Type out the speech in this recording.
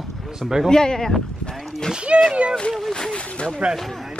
Some bagel? Yeah. 98. You're really crazy. No pressure.